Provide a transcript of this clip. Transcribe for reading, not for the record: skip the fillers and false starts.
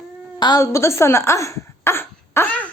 Al bu da sana. Ah ah ah.